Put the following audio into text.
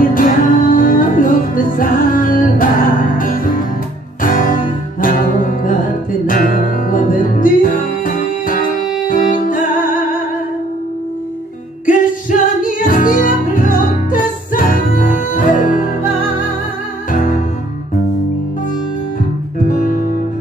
El diablo te salva. Ahógate en agua bendita, que ya ni el diablo te salva.